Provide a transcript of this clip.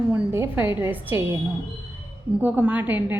వండే fried rice చేయను. ఇంకొక మాట ఏంటంటే.